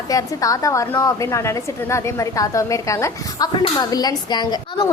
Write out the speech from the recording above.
ஹாப்பியாக இருந்துச்சு. தாத்தா வரணும் அப்படின்னு நான் நினச்சிட்டு இருந்தேன். அதே மாதிரி தாத்தாவுமே இருக்காங்க. அப்புறம் நம்ம வில்லன்ஸ் கேங் அவங்க.